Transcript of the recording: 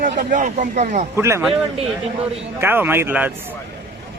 कम करना. कुठला आहे माल? काय भाव मागितला आज?